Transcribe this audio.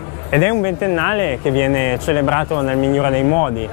Ed è un ventennale che viene celebrato nel migliore dei modi.